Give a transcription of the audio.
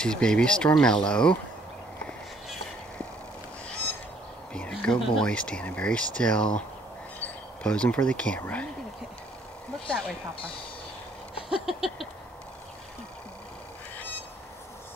He's baby Stormello. Being a good boy, standing very still, posing for the camera. Look that way, Papa.